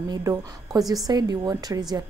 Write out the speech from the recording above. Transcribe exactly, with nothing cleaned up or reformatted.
Samidoh, 'cause you said you won't raise your.